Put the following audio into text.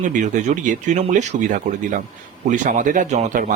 বিরোধে জড়িয়ে তৃণমূলের সুবিধা করে দিলাম। পুলিশ আমাদের আর জনতার।